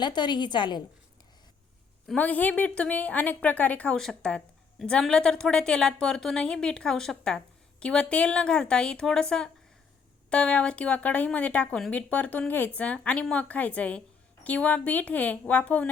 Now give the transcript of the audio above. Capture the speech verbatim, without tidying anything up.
तरीही चालेल. मग हे बीट तुम्ही अनेक प्रकारे खाऊ शकतात. जमलं तर थोड्या तेलात परतूनही बीट खाऊ शकतात किंवा तेल न घालताही थोडंसं तव्यावर किंवा कढईमध्ये टाकून बीट परतून घ्यायचं आणि मग खायचं आहे, किंवा बीट हे वाफवून.